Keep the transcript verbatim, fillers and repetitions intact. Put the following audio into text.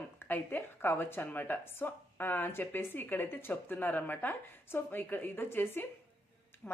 అయితే కావచ్చు అనమాట. సో అని చెప్పేసి ఇక్కడైతే చెప్తున్నారనమాట. సో ఇక్కడ ఇది వచ్చేసి.